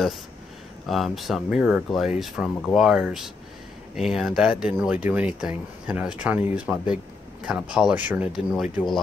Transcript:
Some mirror glaze from Meguiar's, and that didn't really do anything. And I was trying to use my big kind of polisher, and it didn't really do a lot.